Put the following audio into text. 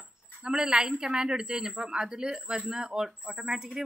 നമ്മൾ line command എടുത്തു കഴിഞ്ഞപ്പം അതിൽ വന്ന് ഓട്ടോമാറ്റിക്കലി.